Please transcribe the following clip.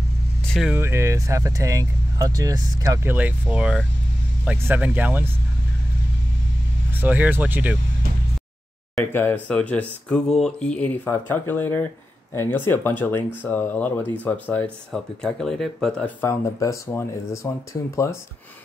2 is half a tank. I'll just calculate for like 7 gallons. So here's what you do. Alright guys, so just Google E85 calculator and you'll see a bunch of links. A lot of these websites help you calculate it, but I found the best one is this one, TunePlus.